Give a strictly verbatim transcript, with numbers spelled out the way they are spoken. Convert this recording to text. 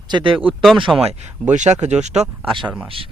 সবচেয়ে উত্তম সময় বৈশাখ, জ্যৈষ্ঠ, আষাঢ় মাস।